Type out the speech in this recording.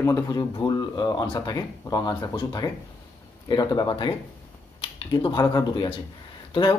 মধ্যে প্রচুর ভুল আনসার থাকে, রং আনসার প্রচুর থাকে, এটা একটা ব্যাপার থাকে, কিন্তু ভালো খারাপ দুটোই আছে। তো যাই হোক।